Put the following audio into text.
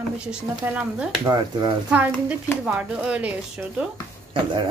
85 yaşında falandı. Vardı vardı. Kalbinde pil vardı. Öyle yaşıyordu. Allah.